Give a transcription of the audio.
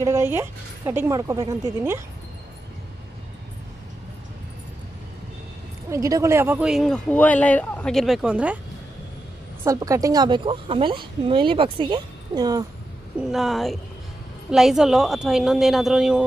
ಗಿಡಗಳಿಗೆ ಕಟಿಂಗ್ ಮಾಡ್ಕೋಬೇಕಂತಿದ್ದೀನಿ. ಗಿಡಗಳು ಯಾವಾಗೂ ಹಿಂಗೆ ಹೂವು ಎಲ್ಲ ಆಗಿರಬೇಕು ಅಂದರೆ ಸ್ವಲ್ಪ ಕಟಿಂಗ್ ಆಗಬೇಕು. ಆಮೇಲೆ ಮೇಲಿ ಬಗ್ಸಿಗೆ ಲೈಸಲ್ಲೋ ಅಥವಾ ಇನ್ನೊಂದೇನಾದರೂ ನೀವು.